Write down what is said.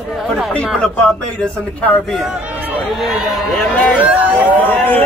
For the people of Barbados and the Caribbean.